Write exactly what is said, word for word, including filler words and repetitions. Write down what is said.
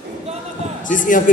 Sitzen.